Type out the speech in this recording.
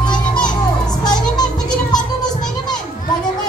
Spiderman, Spiderman pergi depan dulu, Spiderman. Spiderman.